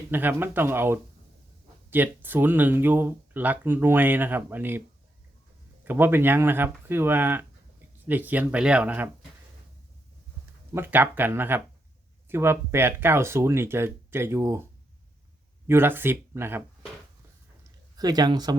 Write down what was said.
นะครับ มันต้องเอา701อยู่หลักหน่วยนะครับ อันนี้ ก็ว่าเป็นหยังนะครับ คือว่า ได้เขียนไปแล้วนะครับ มันกลับกันนะครับ คือว่า890นี่จะอยู่ หลักสิบนะครับ คือจังสม